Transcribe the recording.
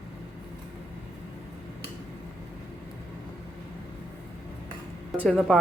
വരുന്ന.